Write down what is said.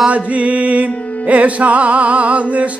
আজি এ।